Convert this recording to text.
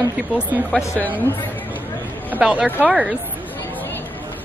People some questions about their cars.